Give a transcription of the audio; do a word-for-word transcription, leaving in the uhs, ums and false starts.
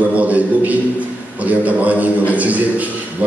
Młodej i głupi, podjęto taką, a nie inną decyzję.